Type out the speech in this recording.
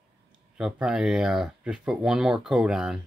So I'll probably just put one more coat on.